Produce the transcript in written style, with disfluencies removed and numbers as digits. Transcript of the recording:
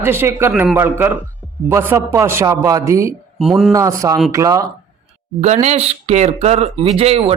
Rajashekhar Nimbalkar, Basappa Shabadi, Munna Sankhla, Ganesh Kerkar, Vijay.